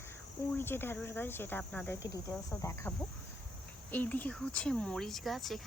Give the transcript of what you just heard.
ওই যে ঢেঁড়স গাছ, যেটা আপনাদেরকে ডিটেলসও দেখাবো। এইদিকে হচ্ছে মরিচ গাছ।